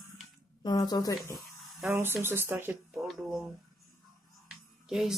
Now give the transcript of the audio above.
No na to teď. Já musím se ztratit poldům. Děj.